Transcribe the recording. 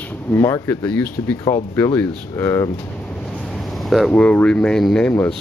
Market that used to be called Billy's, that will remain nameless.